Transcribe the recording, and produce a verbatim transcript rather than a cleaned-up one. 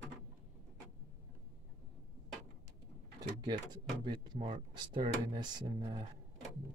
To get a bit more sturdiness in uh,